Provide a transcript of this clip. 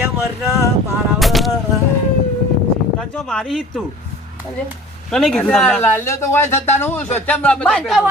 મર પારાવ. ચિંતા જો મારી હિત તું. કને કીધું તમને? લાલ્યો તો હોય થતા હું સ્વચ્છ. મને તો.